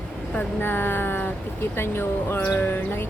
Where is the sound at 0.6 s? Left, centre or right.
Left.